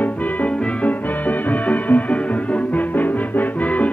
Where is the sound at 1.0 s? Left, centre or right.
Left.